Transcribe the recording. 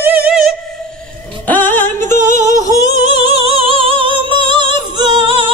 And the home of the